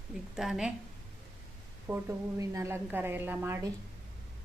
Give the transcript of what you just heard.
ಈಗ ತಾನೇ ಫೋಟೋ ಹೂವಿನ ಅಲಂಕಾರ ಎಲ್ಲ ಮಾಡಿ.